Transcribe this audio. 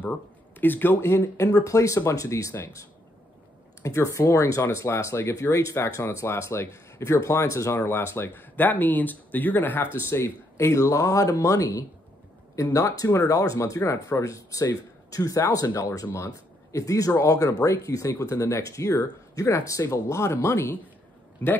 Is go in and replace a bunch of these things. If your flooring's on its last leg, if your HVAC's on its last leg, if your appliance is on her last leg, that means that you're gonna have to save a lot of money, and not $200 a month, you're gonna have to probably save $2,000 a month. If these are all gonna break, you think within the next year, you're gonna have to save a lot of money. Next.